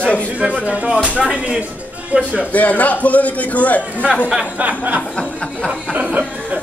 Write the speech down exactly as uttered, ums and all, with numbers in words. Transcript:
These are what you call Chinese push-ups. They are not politically correct.